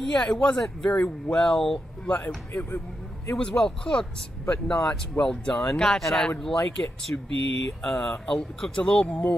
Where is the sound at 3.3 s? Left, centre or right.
Centre.